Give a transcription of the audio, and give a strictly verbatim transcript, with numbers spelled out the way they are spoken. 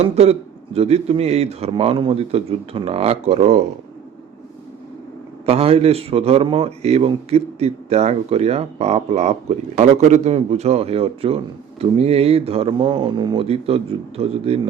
অন্তরে যদি তুমি এই ধর্মানুমোদিত যুদ্ধ না করো, তাহলে স্বধর্ম এবং কীর্তি ত্যাগ করিয়া পাপ লাভ করিবে। ভালো করে তুমি বুঝো হে অর্জুন, তুমি এই ধর্ম অনুমোদিত যুদ্ধ যদি।